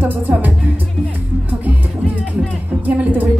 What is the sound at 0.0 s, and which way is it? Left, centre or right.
Music, right.